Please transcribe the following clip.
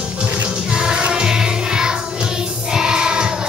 Come and help me celebrate.